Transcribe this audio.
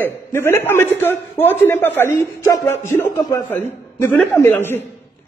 Ne venez pas me dire que oh, tu n'aimes pas Fally, tu as un problème. Je n'ai aucun problème avec Fally. Ne venez pas mélanger.